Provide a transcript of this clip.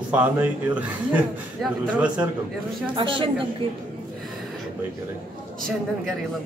Fanai ir už juos sergam. Ir už juos A šiandien kaip? Labai gerai. Šiandien gerai labai.